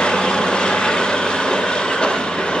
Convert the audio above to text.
(no speech)